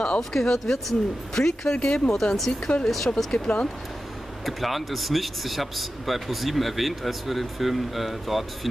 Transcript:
Aufgehört. Wird es ein Prequel geben oder ein Sequel? Ist schon was geplant? Geplant ist nichts. Ich habe es bei ProSieben erwähnt, als wir den Film dort